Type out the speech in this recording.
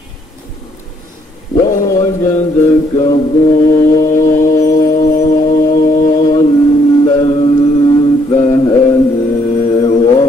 ووجدك ضالا فهدى.